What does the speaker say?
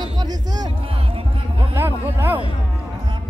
คนซื้อ ครบแล้วครบแล้ว